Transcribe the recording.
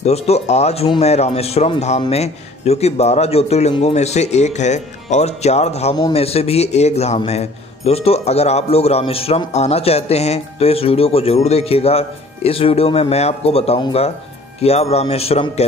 दोस्तों आज हूँ मैं रामेश्वरम धाम में, जो कि 12 ज्योतिर्लिंगों में से एक है और 4 धामों में से भी एक धाम है। दोस्तों अगर आप लोग रामेश्वरम आना चाहते हैं तो इस वीडियो को ज़रूर देखिएगा। इस वीडियो में मैं आपको बताऊंगा कि आप रामेश्वरम।